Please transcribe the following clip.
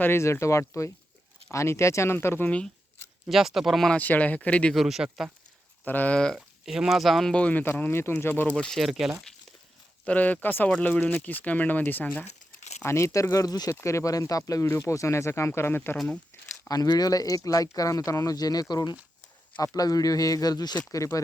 Result वाढतो आहे आणि त्याच्यानंतर तुम्ही जास्त प्रमाणात शेळ्या ह्या खरेदी करू शकता. तर हे माझा अनुभव आहे मित्रांनो, मी तुमच्याबरोबर शेअर केला. तर कसा वाटला व्हिडिओ नक्कीच कमेंटमध्ये सांगा आणि इतर गरजू शेतकरीपर्यंत आपला व्हिडिओ पोहोचवण्याचं काम करा मित्रांनो. आणि व्हिडिओला एक लाईक करा मित्रांनो, जेणेकरून आपला व्हिडिओ हे गरजू शेतकरीपर्यंत.